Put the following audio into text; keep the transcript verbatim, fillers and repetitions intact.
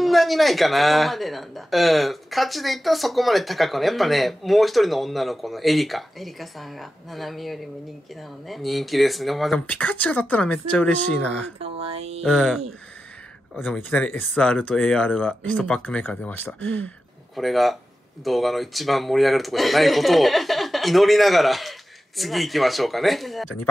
なにないかな。そこまでなんだ。うん。価値で言ったらそこまで高くはない。やっぱね、もう一人の女の子のエリカ。エリカさんがナナミよりも人気なのね。人気ですね。まあでもピカチュウだったらめっちゃ嬉しいな。かわいい。うん。でもいきなりエスアールとエーアールがいちパック目から出ました。うん。これが動画の一番盛り上がるところじゃないことを祈りながら次行きましょうかね。じゃあに。